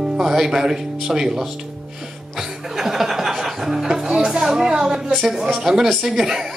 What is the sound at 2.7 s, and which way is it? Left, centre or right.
Speech, centre.